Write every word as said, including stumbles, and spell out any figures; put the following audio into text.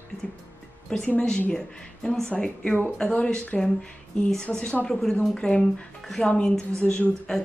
Eu, tipo, parecia magia. Eu não sei, eu adoro este creme e se vocês estão à procura de um creme que realmente vos ajude a